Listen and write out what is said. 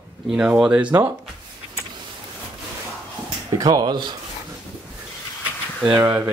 You know why there's not? Because they're over